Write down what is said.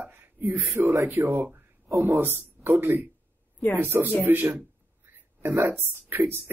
You feel like you're almost godly. Yeah. You're self-sufficient. And that creates